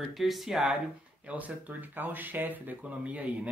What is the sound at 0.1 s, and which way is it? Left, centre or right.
Speech, centre.